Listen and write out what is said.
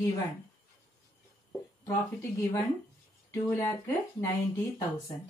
Given. Profit given 2,90,000.